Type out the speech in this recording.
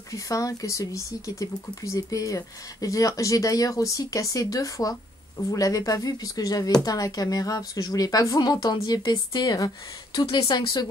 Plus fin que celui-ci qui était beaucoup plus épais. J'ai d'ailleurs aussi cassé deux fois. Vous l'avez pas vu puisque j'avais éteint la caméra parce que je voulais pas que vous m'entendiez pester toutes les 5 secondes.